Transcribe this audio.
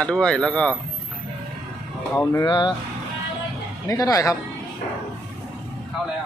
ด้วยแล้วก็ เอาเนื้อ นี่ก็ได้ครับ เข้าแล้ว